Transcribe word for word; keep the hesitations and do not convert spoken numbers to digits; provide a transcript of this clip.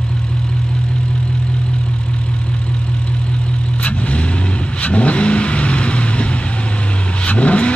(no speech)